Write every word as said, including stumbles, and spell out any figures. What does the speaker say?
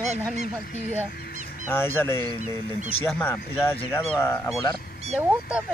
La misma actividad. Ah, ¿ella le, le, le entusiasma? ¿Ella ha llegado a, a volar? Le gusta,